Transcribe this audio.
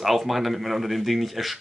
Aufmachen, damit man unter dem Ding nicht erstickt.